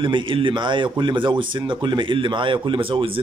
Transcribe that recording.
ما يقل معايا، كل ما أزود سنة كل ما يقل معايا، كل ما أزود.